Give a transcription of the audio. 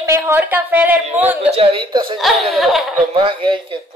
Mejor café del mundo. Una cucharita, señores, de lo más gay que